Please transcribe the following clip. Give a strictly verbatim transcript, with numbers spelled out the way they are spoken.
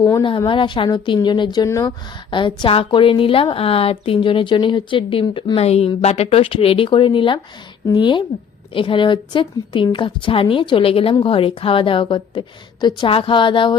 বোন, আমার আর শানু তিনজনের জন্য চা করে নিলাম, আর তিনজনের জন্যই হচ্ছে ডিম মানে butter toast ready করে নিলাম। নিয়ে এখানে হচ্ছে তিন কাপ চা নিয়ে চলে গেলাম ঘরে খাওয়া দাওয়া করতে। তো চা খাওয়া দাওয়া।